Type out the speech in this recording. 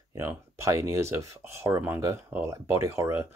You know, pioneers of horror manga or like body horror.